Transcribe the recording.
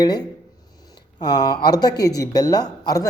ಬೇಳೆ, ಅರ್ಧ ಕೆಜಿ ಬೆಲ್ಲ, ಅರ್ಧ.